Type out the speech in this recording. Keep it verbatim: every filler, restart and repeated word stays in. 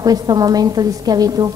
Questo momento di schiavitù.